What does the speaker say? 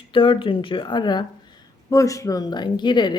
Dördüncü ara boşluğundan girerek.